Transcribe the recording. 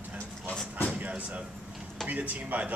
10th, 11th time you guys have beat a team by